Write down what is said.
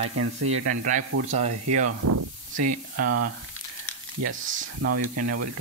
I can see it, and dry fruits are here. See, yes, now you can able to.